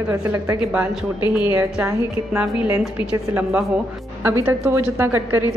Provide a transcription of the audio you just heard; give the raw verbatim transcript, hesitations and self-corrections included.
तो ऐसे लगता है कि बाल छोटे ही है, चाहे कितना भी लेंथ पीछे से लंबा हो। अभी तक तो वो जितना कट कर रही थी।